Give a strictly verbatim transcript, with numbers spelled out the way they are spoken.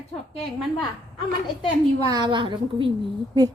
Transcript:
ชอบแกล้งมันว่ะเอ้ามันไอ้แต้มนี่ว่าว่ะแล้วมันก็วิ่งหนี นี่